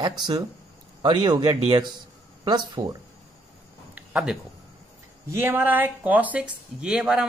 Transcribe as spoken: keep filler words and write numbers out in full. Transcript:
X और ये हो गया D x plus four. अब देखो ये हमारा है कॉस एक्स, ये हमारा।